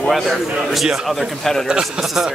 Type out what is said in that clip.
Weather versus other competitors.